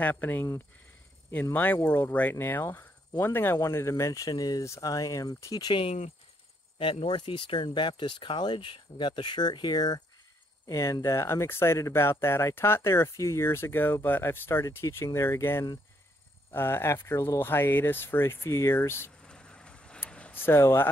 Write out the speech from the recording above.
Happening in my world right now. One thing I wanted to mention is I am teaching at Northeastern Baptist College. I've got the shirt here, and I'm excited about that. I taught there a few years ago, but I've started teaching there again after a little hiatus for a few years. So